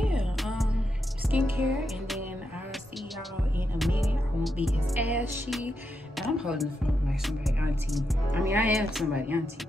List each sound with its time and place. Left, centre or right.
0.0 s music: centre
3.5 s music: centre
6.1 s speech: centre